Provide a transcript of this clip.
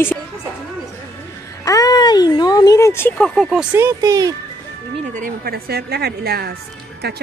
Ay, no, miren chicos, Cocosette. Y miren, tenemos para hacer las cachapas.